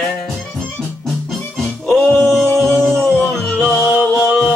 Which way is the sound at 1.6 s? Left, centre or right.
Centre.